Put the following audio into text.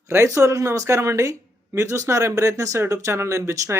రైతు సోదరులకు నమస్కారం అండి. మీరు చూస్తున్నారు ఎంబీ రైతు యూట్యూబ్ ఛానల్. నేను బిచ్నాయక్.